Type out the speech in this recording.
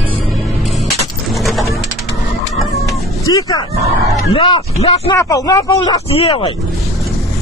Тихо! Ляг! Ляг на пол! На пол ляг, Евой!